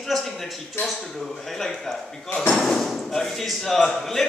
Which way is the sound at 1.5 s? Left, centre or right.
Centre.